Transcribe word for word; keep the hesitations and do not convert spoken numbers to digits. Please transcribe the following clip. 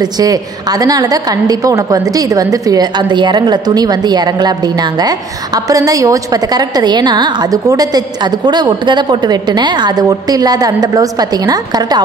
அதனால தான் கண்டிப்பாக உனக்கு வந்துட்டு இது வந்து அந்த இறங்கலை, துணி வந்து இறங்கலை அப்படின்னாங்க. அப்புறம் தான் யோசிச்சு பார்த்தேன், கரெக்ட் அது. ஏன்னா அது கூட தைச் அது கூட ஒட்டுக்காக தான் போட்டு வெட்டினேன். அது ஒட்டு இல்லாத அந்த ப்ளவுஸ் பார்த்தீங்கன்னா கரெக்டாக.